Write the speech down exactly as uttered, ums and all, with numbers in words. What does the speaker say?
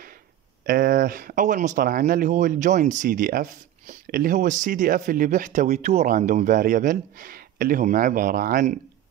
آه، أول مصطلح عندنا اللي هو ال joint CDF، اللي هو ال CDF اللي بيحتوي two random variable، اللي هم عبارة عن.